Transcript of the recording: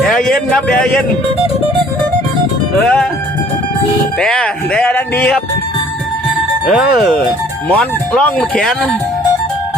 แอร์เย็นครับแอร์เย็น เออ แต่ดังดีครับ เออหมอนร่องแขน